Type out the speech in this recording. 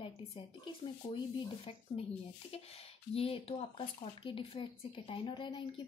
Lattice है, ठीक है, इसमें कोई भी डिफेक्ट नहीं है, ठीक है। ये तो आपका स्कॉटकी डिफेक्ट से कैटायन और एनायन की।